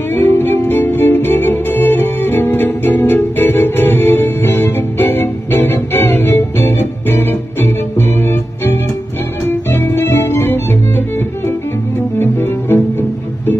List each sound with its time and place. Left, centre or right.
0.1 s music: left
9.5 s guitar: left
12.2 s music: left